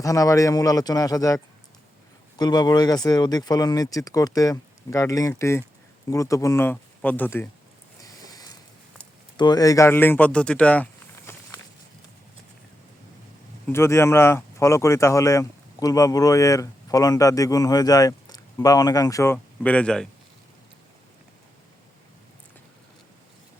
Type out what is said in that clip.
কথা না বাড়িয়ে মূল আলোচনায় আসা যাক। কুলবা বড়ই গাছে অধিক ফলন নিশ্চিত করতে গার্ডলিং একটি গুরুত্বপূর্ণ পদ্ধতি। তো এই গার্ডলিং পদ্ধতিটা যদি আমরা ফলো করি তাহলে কুলবা বড়ইয়ের ফলনটা দ্বিগুণ হয়ে যায় বা অনেকাংশ বেড়ে যায়।